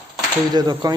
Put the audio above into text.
Quyidado'kon.